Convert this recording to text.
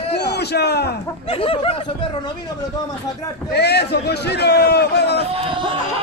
¡Escucha! El otro pedazo de perro no vino, pero te va a masacrar. ¡Eso, cochino! ¡Vamos!